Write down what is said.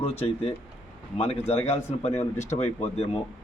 Approach అయితే మనకి జరగాల్సిన పని ఏమైనా డిస్టర్బ్ అయిపోద్దేమో.